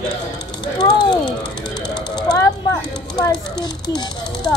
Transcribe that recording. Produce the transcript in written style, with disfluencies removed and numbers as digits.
Bro, why my skin keeps